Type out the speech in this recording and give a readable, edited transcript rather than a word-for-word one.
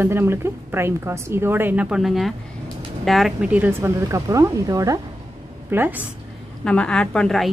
வந்து நம்மளுக்கு prime cost. இதோட என்ன பண்ணுங்க, டைரக்ட் மெட்டீரியல்ஸ் வந்ததுக்கப்புறம் இதோட ப்ளஸ் நம்ம ஆட் பண்ணுற.